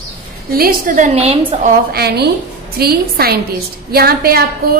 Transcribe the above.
List the names of any 3 scientist. यहाँ पे आपको